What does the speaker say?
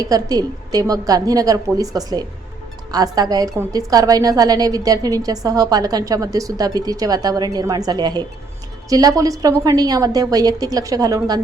करतील ते मग गांधीनगर पोलीस कसले? आजतागायत कोणतीच कारवाई न झाल्याने विद्यार्थिनींच्यासह पालकांच्या मध्ये सुद्धा भीतीचे वातावरण निर्माण झाले आहे. जिल्हा पोलीस प्रमुखांनी यामध्ये वैयक्तिक लक्ष घालून गांधी.